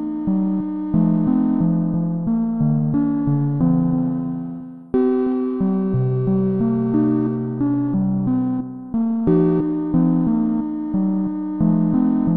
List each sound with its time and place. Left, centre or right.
0.9 s music: left
2.3 s music: left
2.9 s music: left
4.9 s music: centre; by 8.5 s left
9.2 s music: centre
9.9 s music: left
11.6 s music: left